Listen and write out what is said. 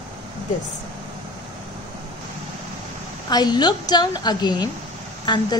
This. I looked down again and the